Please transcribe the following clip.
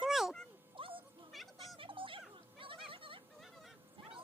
ด้วย